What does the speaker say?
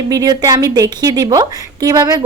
ভিডিওতে আমি দেখিয়ে দিব কিভাবে।